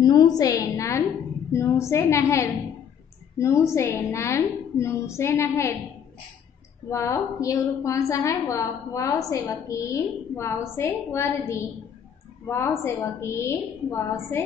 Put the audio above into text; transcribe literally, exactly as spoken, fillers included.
नू से नल, नू से नहर, नू से नल, नू से नहर। वाव, ये हुरूफ कौन सा है? वाव। वाव से वकील, वाव से वर्दी, वाव से वकील, वाव से।